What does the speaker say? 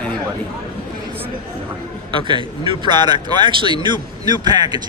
Anybody. Okay, new product. Oh, actually, new packaging.